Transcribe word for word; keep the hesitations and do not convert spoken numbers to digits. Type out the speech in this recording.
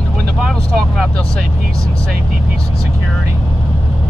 When the Bible's talking about, they'll say peace and safety, peace and security.